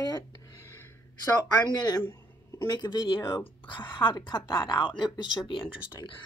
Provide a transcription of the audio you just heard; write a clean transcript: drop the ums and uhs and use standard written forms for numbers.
it. So I'm going to make a video how to cut that out. It should be interesting.